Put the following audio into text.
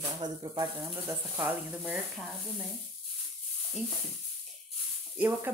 Vamos fazer propaganda da sacolinha do mercado, né? Enfim, eu acabei.